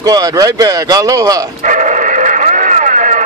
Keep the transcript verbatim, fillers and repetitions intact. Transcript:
Squad, right back. Aloha.